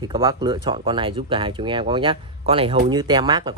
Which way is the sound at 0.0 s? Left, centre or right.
Centre.